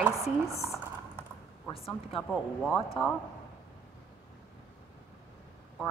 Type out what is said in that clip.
Pisces, or something about water, or